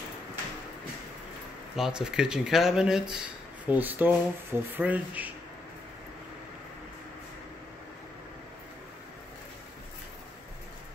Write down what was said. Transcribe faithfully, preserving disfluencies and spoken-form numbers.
Lots of kitchen cabinets, full stove, full fridge.